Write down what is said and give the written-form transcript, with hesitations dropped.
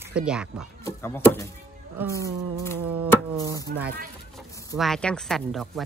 คิดอยากบ่ ก็บ่เข้าใจ โอ้ ว่าจังซั่นดอกว่า